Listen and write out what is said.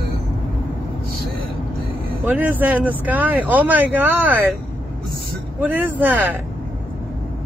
What is that in the sky? Oh my god. What is that?